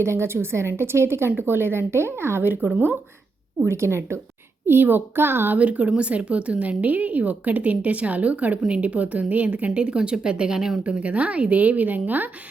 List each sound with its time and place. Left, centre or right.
0.0 s speech: right
3.7 s speech: right
5.5 s a woman's voice: right
10.8 s a woman's voice: centre